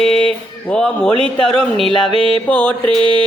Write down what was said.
ஓம் ஒளி தரும் நிலவே போற்றி.